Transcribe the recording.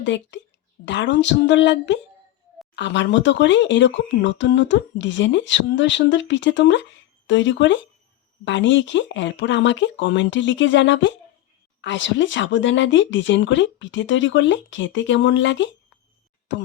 দেখতে দারুণ সুন্দর লাগবে। আমার মতো করে এরকম নতুন নতুন ডিজাইনের সুন্দর সুন্দর পিঠে তোমরা তৈরি করে বানিয়ে খেয়ে এরপর আমাকে কমেন্টে লিখে জানাবে আসলে সাবুদানা দিয়ে ডিজাইন করে পিঠে তৈরি করলে খেতে কেমন লাগে।